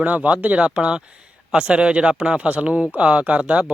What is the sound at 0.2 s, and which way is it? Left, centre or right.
Speech, right.